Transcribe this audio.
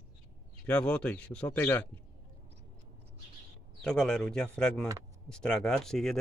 Já volto aí, deixa eu só pegar aqui. Então, galera, o diafragma estragado seria